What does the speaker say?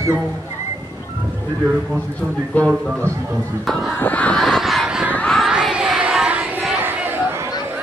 Et de reconstruction d'écoles dans la circonscription.